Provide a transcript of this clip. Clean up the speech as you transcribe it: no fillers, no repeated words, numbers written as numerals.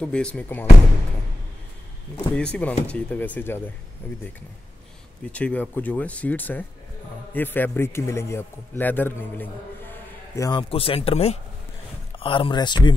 तो बेस में कमाल कर रखा है, उनको बेस ही बनाना चाहिए था वैसे ज़्यादा। अभी देखना पीछे भी आपको जो है सीट्स हैं, हाँ, ये फैब्रिक की मिलेंगी आपको, लेदर नहीं मिलेंगी। यहाँ आपको सेंटर में आर्म रेस्ट भी।